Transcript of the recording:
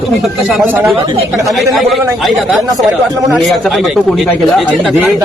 मला सांगा, आम्ही त्यांना बोलवलं नाही, त्यांना असं वाईट वाटलं म्हणून. मी याचा पण बघतो कोणी काय केलं आणि जे.